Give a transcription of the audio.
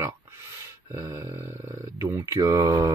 Donc.